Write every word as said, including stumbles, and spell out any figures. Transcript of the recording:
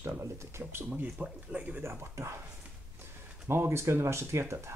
Ställa lite kropps- och magipoäng lägger vi där borta. Magiska universitetet.